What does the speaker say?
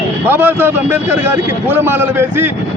బాబాసాహెబ్ అంబేద్కర్ గారికి పూలమాలలు వేసి.